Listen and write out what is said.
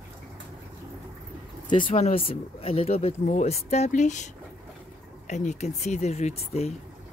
This one was a little bit more established, and you can see the roots there.